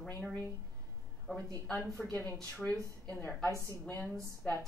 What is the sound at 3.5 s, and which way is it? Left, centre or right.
Speech, right.